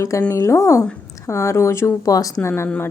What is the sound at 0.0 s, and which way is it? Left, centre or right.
Speech, left.